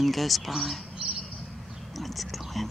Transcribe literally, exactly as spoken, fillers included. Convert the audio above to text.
Goes by. Let's go in.